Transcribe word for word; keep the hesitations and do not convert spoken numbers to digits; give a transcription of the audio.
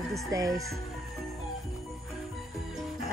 These days.